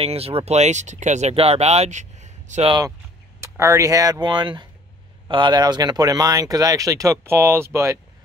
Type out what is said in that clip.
Things replaced because they're garbage. So I already had one that I was going to put in mine because I actually took Paul's, but